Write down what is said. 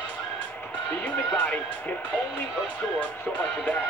The human body can only absorb so much of that.